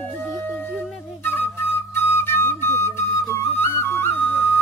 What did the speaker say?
YouTube में भेज।